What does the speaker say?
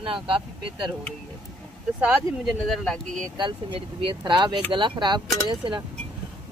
ना काफ़ी बेहतर हो गई है। तो साथ ही मुझे नज़र लग गई है। कल से मेरी तबीयत ख़राब है, गला ख़राब की वजह से ना।